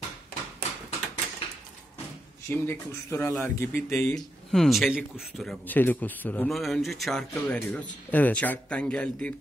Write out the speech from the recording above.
Şimdiki usturalar gibi değil, çelik ustura bu. Çelik ustura. Bunu önce çarkı veriyoruz. Evet. Çarktan geldi.